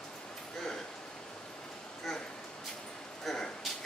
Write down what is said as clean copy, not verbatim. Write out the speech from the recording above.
Good. Good. Good.